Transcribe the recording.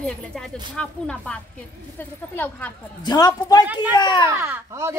भे गेलै जाय तो झापू ना बात के कथि ला उघार करे झापबै किया? हां।